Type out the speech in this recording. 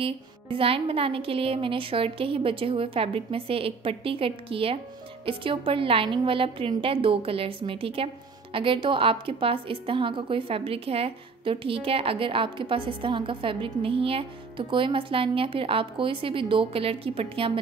Design बनाने के लिए मैंने शर्ट के ही बचे हुए फैब्रिक में से एक पट्टी कट की है। इसके ऊपर लाइनिंग वाला प्रिंट है दो कलर्स में, ठीक है। अगर तो आपके पास इस तरह का कोई फैब्रिक है तो ठीक है, अगर आपके पास इस तरह का फैब्रिक नहीं है तो कोई मसला नहीं है, फिर आप कोई से भी दो कलर की पट्टियाँ।